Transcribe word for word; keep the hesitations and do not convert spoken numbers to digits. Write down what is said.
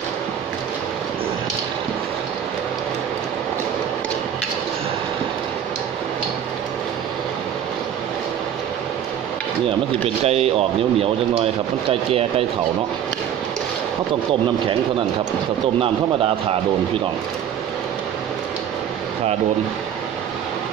เนี่ยมันจะเป็นไก่ออกเหนียวเหนียวจังหน่อยครับมันไก่แก่ไก่เถาเนาะ เขาต้องต้มน้ำแข็งเท่านั้นครับถ้าต้มน้ำธรรมดาถ่าโดนพี่น้อง ถ่าโดน